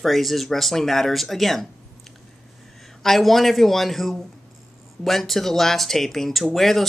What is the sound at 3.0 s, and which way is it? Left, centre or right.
Speech, centre.